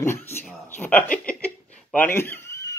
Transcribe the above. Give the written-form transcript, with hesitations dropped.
पानी।